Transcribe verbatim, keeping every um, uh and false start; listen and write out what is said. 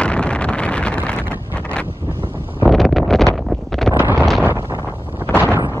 (no speech)